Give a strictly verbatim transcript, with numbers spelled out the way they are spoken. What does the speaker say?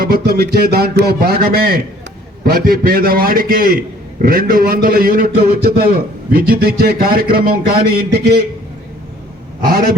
ప్రభుత్వం ఇచ్చే దాంట్లో భాగమే ప్రతి పేదవాడికి రెండు వందల యూనిట్ల ఉచిత విద్యుత్ ఇచ్చే కార్యక్రమం కానీ, ఇంటికి ఆడ.